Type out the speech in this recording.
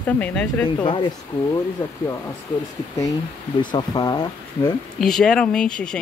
Também, né, diretor? Tem várias cores aqui, ó, as cores que tem do sofá, né? E geralmente, gente,